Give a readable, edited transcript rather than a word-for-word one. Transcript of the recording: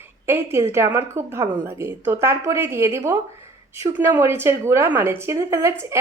এই তিলটা আমার খুব ভালো লাগে। তো তারপরে দিয়ে দিব শুকনা মরিচের গুঁড়া, মানে চিলি ফ্লেক্স।